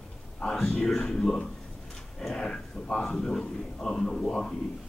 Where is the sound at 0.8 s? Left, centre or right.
Centre.